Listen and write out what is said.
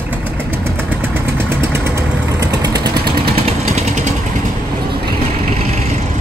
(no speech)